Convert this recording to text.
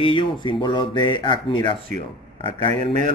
Un símbolo de admiración. Acá en el medio.